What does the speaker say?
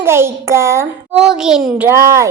போகின்றாய்.